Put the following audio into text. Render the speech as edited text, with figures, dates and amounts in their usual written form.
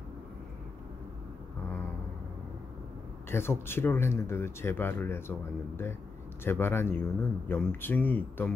계속 치료를 했는데도 재발을 해서 왔는데, 재발한 이유는 염증이 있던